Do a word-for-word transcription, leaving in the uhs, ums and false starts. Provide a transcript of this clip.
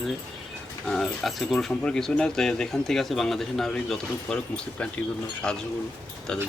আজকে গরু সম্পর্কে কিছু না, যেখান থেকে আছে বাংলাদেশের নাগরিক যতটুকু পারুক মুসলিম কান্ট্রির জন্য সাহায্য করুক তাদের।